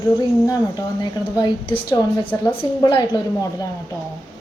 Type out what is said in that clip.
ഒരു റിംഗ് ആണ് കേട്ടോ വന്നേക്കുന്നത്. വൈറ്റ് സ്റ്റോൺ വെച്ചിട്ടുള്ള സിമ്പിൾ ആയിട്ടുള്ള ഒരു മോഡലാണ് കേട്ടോ.